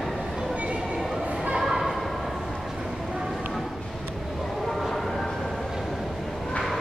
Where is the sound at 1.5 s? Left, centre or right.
Centre.